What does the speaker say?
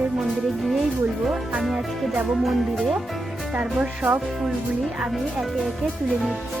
মন্দিরে গিয়েই বলবো আমি আজকে যাব মন্দিরে। তারপর সব ফুলগুলি আমি একে একে তুলে নিচ্ছি।